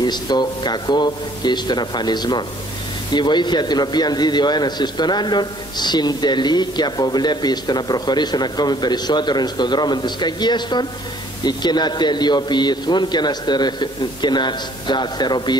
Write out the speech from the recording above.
Στο κακό και στον αφανισμό. Η βοήθεια την οποία δίδει ο ένας στον άλλον συντελεί και αποβλέπει στο να προχωρήσουν ακόμη περισσότερο στον δρόμο της κακίας των και να τελειοποιηθούν και να σταθεροποιηθούν.